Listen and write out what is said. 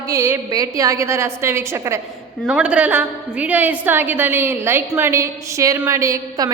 ಭೇಟಿಯಾಗಿದ್ದಾರೆ ಅಷ್ಟೇ ವೀಕ್ಷಕರೇ. ನೋಡಿದ್ರಲ್ಲ, ವಿಡಿಯೋ ಇಷ್ಟ ಆಗಿದ್ದಲ್ಲಿ ಲೈಕ್ ಮಾಡಿ, ಶೇರ್ ಮಾಡಿ, ಕಮೆಂಟ್.